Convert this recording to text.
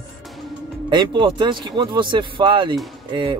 É importante que quando você fale